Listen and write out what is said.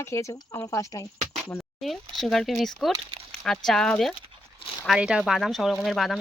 খেয়েছো, আমরা first time. Sugar free biscuit আর চা হবে, আর এটা বাদাম, সব রকমের বাদাম।